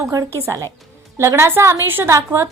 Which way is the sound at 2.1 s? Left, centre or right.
Right.